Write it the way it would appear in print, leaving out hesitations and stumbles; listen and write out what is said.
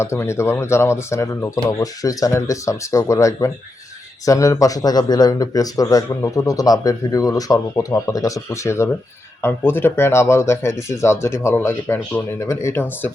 মাধ্যমে নিতে পারবেন। যারা আমাদের চ্যানেলে নতুন, অবশ্যই চ্যানেলটি সাবস্ক্রাইব করে রাখবেন, চ্যানেলের পাশে থাকা বেল আইকনটি প্রেস করে রাখবেন। নতুন নতুন আপডেট ভিডিওগুলো সর্বপ্রথম আপনাদের কাছে পৌঁছে যাবে। আমি প্রতিটা প্যান্ট আবারও দেখাই দিচ্ছি, যার যেটি ভালো লাগে প্যান্টগুলো নিয়ে নেবেন। এটা হচ্ছে।